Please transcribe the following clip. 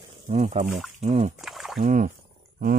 Kamu.